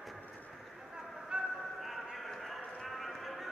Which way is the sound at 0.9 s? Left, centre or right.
Centre.